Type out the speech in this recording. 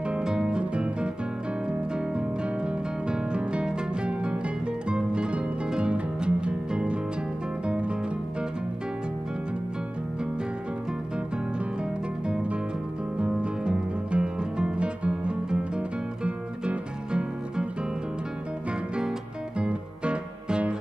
(no speech)